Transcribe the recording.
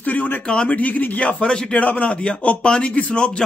मिस्त्रियों ने काम ही ठीक नहीं किया, फर्श ही टेढ़ा बना दिया और पानी की स्लोप।